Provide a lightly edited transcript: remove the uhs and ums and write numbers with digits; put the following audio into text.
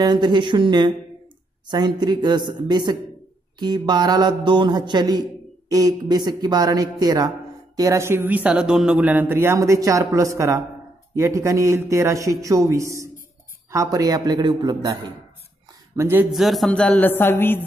त्यानंतर हे 0 सायंत्रिक बेसक्की 12ला 2 हातचाली 1, बेसक्की 12 आणि 1 13, 1320 आलं 2 न गुणल्यानंतर. यामध्ये 4 प्लस करा, या ठिकाणी येईल 1324. हा पर्याय आपल्याकडे उपलब्ध आहे. म्हणजे जर समजा लसावी.